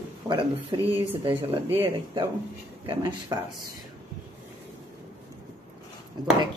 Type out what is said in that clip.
Fora do freezer, da geladeira, então fica mais fácil. Agora aqui.